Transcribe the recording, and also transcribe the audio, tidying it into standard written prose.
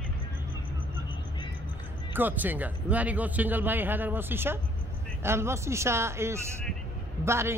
Good single, very good single by Heather Wasisha. And Wasisha is batting.